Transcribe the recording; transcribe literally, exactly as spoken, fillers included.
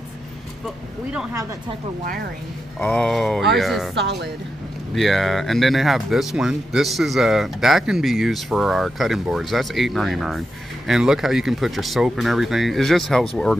But we don't have that type of wiring. Ours Oh, yeah. is solid. Yeah, and then they have this one. This is a, that can be used for our cutting boards. That's eight ninety-nine. And look how you can put your soap and everything. It just helps with